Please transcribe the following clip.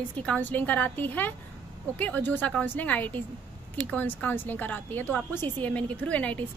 की काउंसलिंग कराती है, ओके, और जोसा काउंसलिंग IIT की काउंसलिंग कराती है। तो आपको CCMN के थ्रू NIT।